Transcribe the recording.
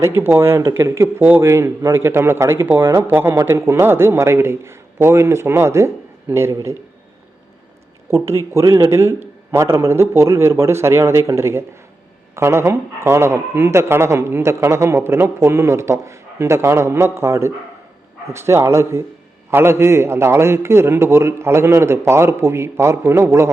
கடைக்கு போவேன் என்ற கேள்விக்கு போவேன் முன்னாடி கேட்டோம்ல, கடைக்கு போவேன்னா போக மாட்டேன்னு சொன்னால் அது மறைவிடை, போவேன்னு சொன்னால் அது நேர்விடை. குறில் நெடில் மாற்றமிருந்து பொருள் வேறுபாடு சரியானதை கண்டறிக. கனகம் கானகம். இந்த கனகம், இந்த கனகம் அப்படின்னா பொண்ணுன்னு அர்த்தம். இந்த கானகம்னா காடு. நெக்ஸ்ட்டு அழகு. அழகு, அந்த அழகுக்கு ரெண்டு பொருள். அழகுன்னு என்னது? பார்ப்புவி. பார்ப்புவினா உலகம்.